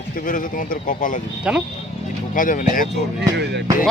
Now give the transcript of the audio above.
ঢুকতে পেরেছো, তোমাদের কপাল আছে। কেন? ঢোকা যাবে না, এত ভিড় হয়ে যায়।